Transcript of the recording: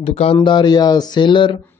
दुकानदार या सेलर।